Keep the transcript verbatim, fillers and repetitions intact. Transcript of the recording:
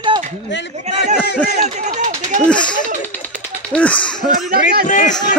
Retreat!